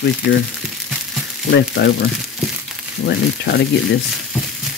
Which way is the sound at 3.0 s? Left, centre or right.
Left.